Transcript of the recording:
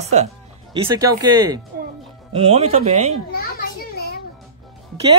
Isso aqui é o quê? Um homem também? Não, uma janela. O quê?